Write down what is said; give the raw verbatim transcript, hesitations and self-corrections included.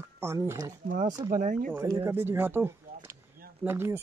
पानी है। वहाँ से बनाएंगे। तो ये कभी दिखाता हूँ नदी।